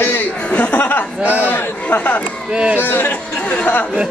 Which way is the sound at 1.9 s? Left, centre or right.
Left.